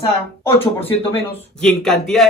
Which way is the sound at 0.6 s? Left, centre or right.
Centre.